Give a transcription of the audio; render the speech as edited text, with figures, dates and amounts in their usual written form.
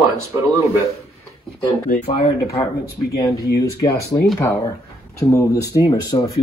Once, but a little bit. And the fire departments began to use gasoline power to move the steamers. So if you